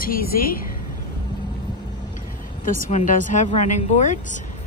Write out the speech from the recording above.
This one does have running boards.